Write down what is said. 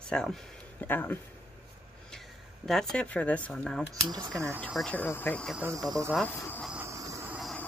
So, that's it for this one though. I'm just gonna torch it real quick, get those bubbles off.